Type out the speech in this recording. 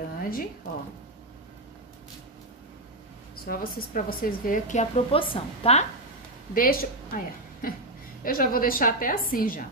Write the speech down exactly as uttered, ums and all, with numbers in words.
Grande, ó. Só vocês, pra vocês verem aqui a proporção, tá? Deixa... Aí, eu já vou deixar até assim já.